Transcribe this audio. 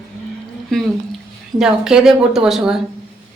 যাও খেয়ে দিয়ে পড়তে বসো গা।